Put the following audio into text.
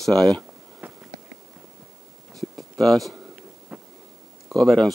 Ja sitten taas Koveron.